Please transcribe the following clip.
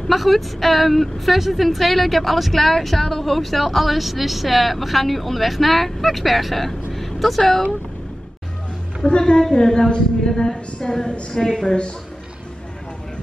Maar goed, Fleur zit in de trailer. Ik heb alles klaar. Zadel, hoofdstel, alles. Dus we gaan nu onderweg naar Haaksbergen. Tot zo! We gaan kijken, dames en heren, naar Sterre Schepers.